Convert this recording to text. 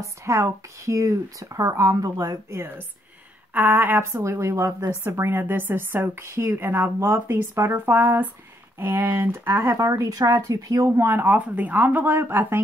How cute her envelope is. I absolutely love this, Sabrina. This is so cute, and I love these butterflies. And I have already tried to peel one off of the envelope. I think